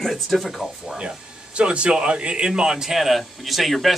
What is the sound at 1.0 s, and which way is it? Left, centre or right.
Speech, right.